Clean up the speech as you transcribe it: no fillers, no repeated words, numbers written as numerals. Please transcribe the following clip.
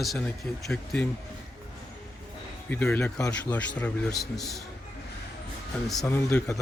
Seneki çektiğim video ile karşılaştırabilirsiniz. Yani sanıldığı kadar.